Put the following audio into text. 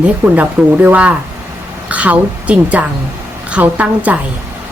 ให้คุณรับรู้ด้วยว่า เขาจริงจัง เขาตั้งใจ